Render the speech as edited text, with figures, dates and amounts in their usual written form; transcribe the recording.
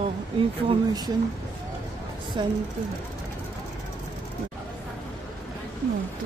Information Center.